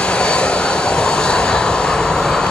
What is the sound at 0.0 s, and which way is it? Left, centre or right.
Vehicle, left.